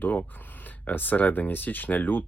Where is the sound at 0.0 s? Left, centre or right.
Left.